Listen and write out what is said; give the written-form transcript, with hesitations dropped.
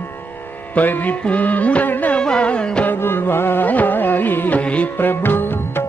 பரிபூரண வாழ்வருள்வாயே பிரபு.